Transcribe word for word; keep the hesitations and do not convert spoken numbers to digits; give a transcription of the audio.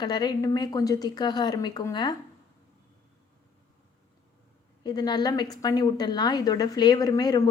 கலரை இன்னுமே கொஞ்சம் திக்காக ஆரம்பிக்குங்க. இது நல்லா மிக்ஸ் பண்ணி விட்டுடலாம். இதோட ஃப்ளேவருமே ரொம்ப.